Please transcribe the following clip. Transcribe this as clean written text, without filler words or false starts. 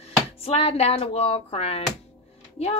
Sliding down the wall crying. Y'all.